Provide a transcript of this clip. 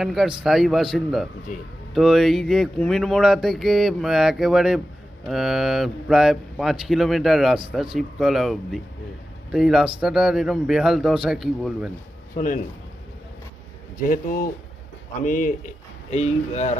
এখানকার স্থায়ী বাসিন্দা। জি। তো এই যে কুমিরমোড়া থেকে একেবারে প্রায় 5 কিলোমিটার রাস্তা শিবতলা অবধি, তো এই রাস্তাটার এরকম বেহাল দশা কি বলবেন? শোনেন, যেহেতু আমি এই